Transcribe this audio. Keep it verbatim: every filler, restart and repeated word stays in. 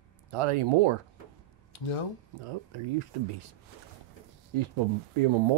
Not anymore. No? No, there used to be. Used to be a memorial.